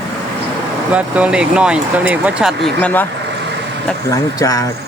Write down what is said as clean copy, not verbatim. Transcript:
ว่าตัวเลขน้อย ตัวเลขว่าชัดอีกแม่นวะ หลังจาก